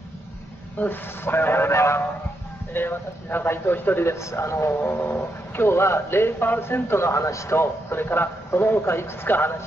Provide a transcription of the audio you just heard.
おはようございます。私は斉藤ひとりです。今日は0%の話と、それからその他いくつか話。